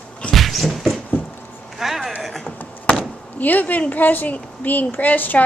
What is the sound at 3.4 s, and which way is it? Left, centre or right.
A woman's voice, left.